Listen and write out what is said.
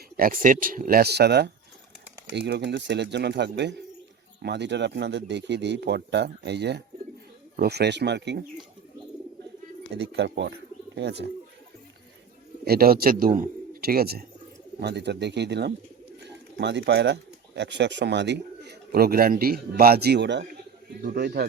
এক সেট ল্যাস সাদা, এইগুলো কিন্তু সেলের জন্য থাকবে। মাদিটার আপনাদের দেখিয়ে দিই পরটা, এই যে পুরো ফ্রেশ মার্কিং এদিককার পর, ঠিক আছে। এটা হচ্ছে দুম, ঠিক আছে। মাদিটা দেখিয়ে দিলাম। মাদি পায়রা 100 100 মাদি, পুরো গ্যারান্টি, বাজি ওরা দুটোই থাকবে।